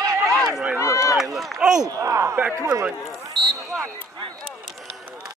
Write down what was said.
Come on, Ryan, look. Ryan, look. Oh! Back, come on, Ryan.